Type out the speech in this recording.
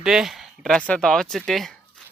ட்ரெஸ்ஸை துவைச்சிட்டு.